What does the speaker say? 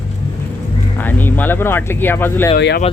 आणि मला पण वाटलं की या बाजूला यावं, या बाजूला.